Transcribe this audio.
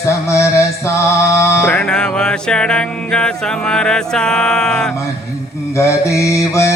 ಸಮರಸ. ಪ್ರಣವ ಷಡಂಗ ಸಮರಸ. ರಾಮಲಿಂಗ ದೇವ.